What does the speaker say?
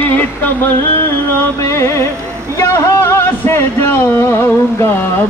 तमन्ना में यहाँ से जाऊंगा।